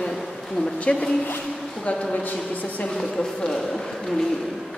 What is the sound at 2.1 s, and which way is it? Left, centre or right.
Speech, left.